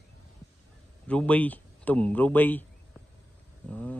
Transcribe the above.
Ruby, tùng ruby. Đó.